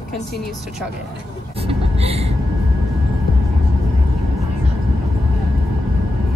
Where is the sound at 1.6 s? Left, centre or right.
Right.